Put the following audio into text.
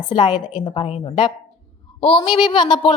മനസ്സിലായത് എന്ന് പറയുന്നുണ്ട്. ഓമി ബേബി വന്നപ്പോൾ.